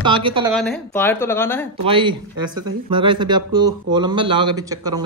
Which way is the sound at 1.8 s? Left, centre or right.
Centre.